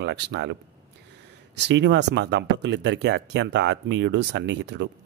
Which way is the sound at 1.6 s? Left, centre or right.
Right.